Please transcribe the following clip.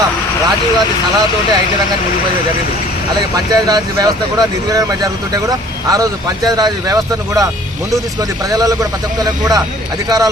Rajiv Gandhi సలహాతోటే IT రంగాన్ని ముందుకు జరిగింది. అలాగే పంచాయతీరాజ్ వ్యవస్థ కూడా నిర్వీర్యం జరుగుతుంటే కూడా ఆ రోజు పంచాయతీరాజ్ వ్యవస్థను కూడా ముందుకు తీసుకొని ప్రజలలో కూడా ప్రతి ఒక్కరికి కూడా అధికారాలు.